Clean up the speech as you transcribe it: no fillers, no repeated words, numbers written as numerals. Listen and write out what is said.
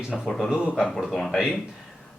ఫోటోలు కనపడుతూ ఉంటాయి.